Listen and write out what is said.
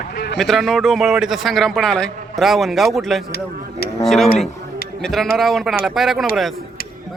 मित्रांनो, डोंबळवाडीचा संग्राम पण आलाय. रावण, गाव कुठलं आहे? शिरवली. मित्रांनो, रावण पण आलाय. पायरा कोणाबरोबर आहे आज?